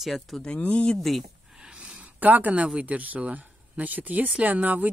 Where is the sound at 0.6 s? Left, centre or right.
Left.